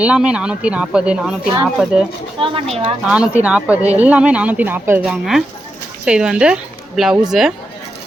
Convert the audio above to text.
எல்லாமே 440, 440, 440, எல்லாமே 440 தாங்க. ஸோ இது வந்து ப்ளவுஸு.